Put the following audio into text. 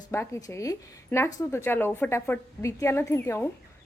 બાકી છે એ નાખશું. તો ચાલો, હું ફટાફટ, દિત્યા નથી ને ત્યાં હું.